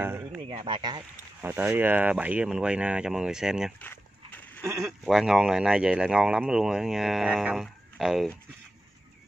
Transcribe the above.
Yến đi ra ba cái. Rồi tới 7 mình quay cho mọi người xem nha. Quá ngon rồi, nay vậy là ngon lắm luôn rồi nha. Ừ.